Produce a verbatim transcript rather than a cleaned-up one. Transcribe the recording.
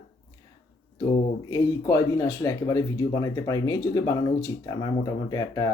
তো এই কয়দিন আসলে একেবারে ভিডিও বানাইতে পারিনি, যদি বানানো উচিত। আমার মোটামুটি একটা।